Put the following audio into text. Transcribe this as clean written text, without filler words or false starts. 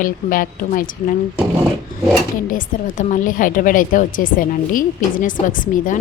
Welcome back to my channel. 10 days తర్వాత మళ్ళీ హైదరాబాద్ అయితే వచ్చేసానండి బిజినెస్ వర్క్స్ మీద.